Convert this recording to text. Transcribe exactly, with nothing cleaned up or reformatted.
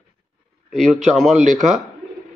এই হচ্ছে আমার লেখা।